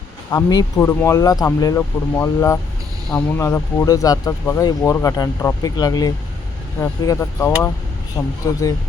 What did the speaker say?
आम्ही food मॉलला थांबलेलो. Food मॉलला थांबून आता पुढे जातात बघा, हे बोरघाटान ट्रॉफिक लागले. ट्रॅफिक आता कवा संपतं ते.